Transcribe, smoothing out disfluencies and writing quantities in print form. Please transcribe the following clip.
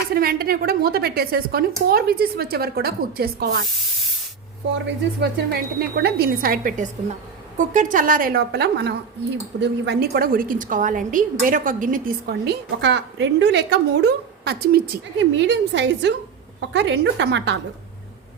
వేసిన వెంటనే కూడా మూత పెట్టేసేసుకొని 4 విజిల్స్ వచ్చే వరకు కూడా కుక్ చేసుకోవాలి. 4 విజిల్స్ వచ్చిన వెంటనే కూడా దీన్ని సైడ్ పెట్టేసుకుందాం. కుక్కర్ చల్లారే లోపల మనం ఇప్పుడు ఇవన్నీ కూడా ఉడికించుకోవాలండి. వేరొక గిన్నె తీసుకోండి. ఒక 2 లేక 3 పచ్చిమిర్చి, అలాగే మీడియం సైజు ఒక 2 టమాటాలు.